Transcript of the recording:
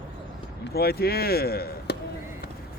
인프로 화이팅!